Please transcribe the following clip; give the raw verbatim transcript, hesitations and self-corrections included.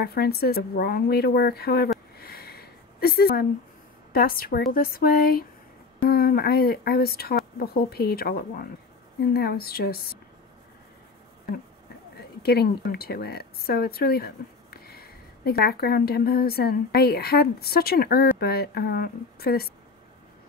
References the wrong way to work. However, this is um, best work this way. Um, I, I was taught the whole page all at once, and that was just getting to it. So it's really like background demos, and I had such an urge, but um, for this.